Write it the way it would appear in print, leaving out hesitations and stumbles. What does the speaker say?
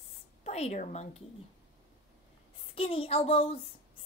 Spider monkey. Skinny elbows,